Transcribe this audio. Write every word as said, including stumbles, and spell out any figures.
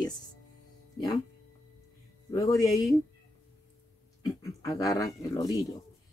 Piezas, ¿ya? Luego de ahí agarran el orillo.